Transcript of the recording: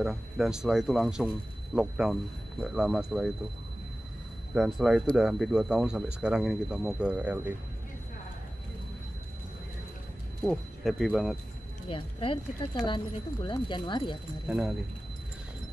Dan setelah itu langsung lockdown nggak lama setelah itu. Dan setelah itu udah hampir 2 tahun sampai sekarang ini kita mau ke LA. Happy banget. Ya, terakhir kita ke London itu bulan Januari ya kemarin. Januari.